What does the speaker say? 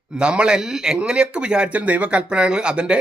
നമ്മൾ എങ്ങനെയൊക്കെ വിചാരിച്ചാലും ദൈവകൽപ്പനകൾ അതിന്റെ